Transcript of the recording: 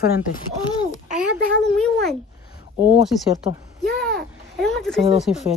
Diferente. Oh, I have the Halloween one. Oh, sí, cierto. Yeah, I don't have the Son de dos Christmas one.